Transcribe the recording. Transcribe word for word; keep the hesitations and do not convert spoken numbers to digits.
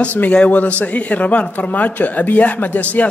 Rasmiga ay wada saxiixi rabaan Farmaajo, Abiy Axmed.